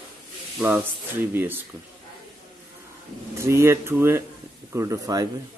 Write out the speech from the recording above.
Plus 3b square. 3a 2a equal to 5a.